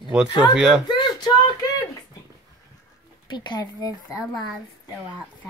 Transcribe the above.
What, Sophia? How come they're talking? Because there's a lot of snow outside.